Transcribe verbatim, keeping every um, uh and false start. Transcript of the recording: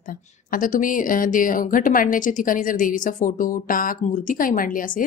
आता तुम्ही दे घट मांडण्याच्या ठिकाणी जर देवीचा फोटो, टाक, मूर्ती काही मांडली असेल.